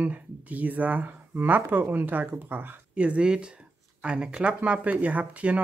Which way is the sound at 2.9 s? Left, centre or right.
Centre.